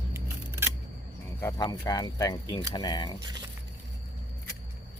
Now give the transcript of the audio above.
ก็ทำการแต่งกิ่งแขนง